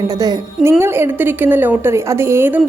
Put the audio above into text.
നിങ്ങൾ എടുത്തിരിക്കുന്ന ലോട്ടറി അത് ഏതും.